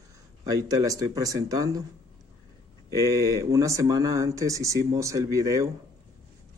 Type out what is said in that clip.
Ahí te la estoy presentando. Una semana antes hicimos el video.